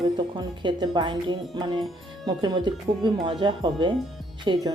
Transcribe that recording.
তখন খেতে বাইন্ডিং মানে মুখের মধ্যে খুবই মজা হবে, সেই জন্য।